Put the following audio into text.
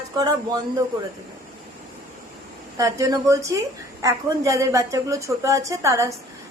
করা বন্ধ করে দেবে। তার জন্য বলছি, এখন যাদের বাচ্চাগুলো ছোট আছে তারা